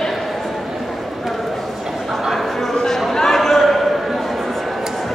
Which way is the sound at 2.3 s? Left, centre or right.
Centre.